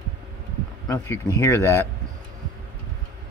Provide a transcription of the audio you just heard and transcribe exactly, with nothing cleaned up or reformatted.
I don't know if you can hear that.